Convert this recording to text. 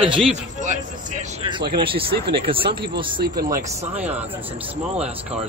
A Jeep. So I can actually sleep in it, because some people sleep in like Scions and some small ass cars.